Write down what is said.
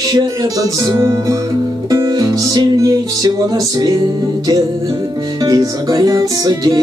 Этот звук сильней всего на свете, и загорятся деревья.